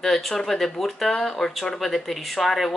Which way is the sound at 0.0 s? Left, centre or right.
Centre.